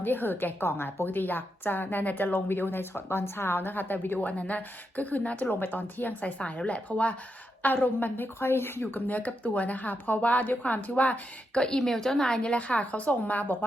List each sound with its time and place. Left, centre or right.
0.0 s a woman's voice: left
6.4 s a woman's voice: left
7.6 s a woman's voice: left
8.4 s a woman's voice: left
11.8 s a woman's voice: centre; by 13.7 s left